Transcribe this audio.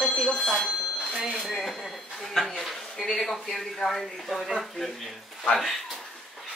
Testigo falso. Sí. Que viene con fiebre y todo. Vale.